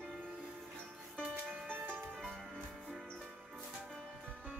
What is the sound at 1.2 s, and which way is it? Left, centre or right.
Music, centre.